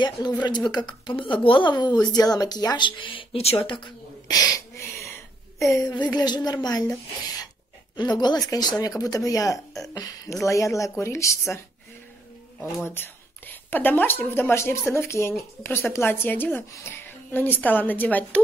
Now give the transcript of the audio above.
Я, ну, вроде бы как помыла голову, сделала макияж, ничего так. Выгляжу нормально. Но голос, конечно, у меня как будто бы я злоядлая курильщица. Вот. По-домашнему, в домашней обстановке я просто платье одела, но не стала надевать.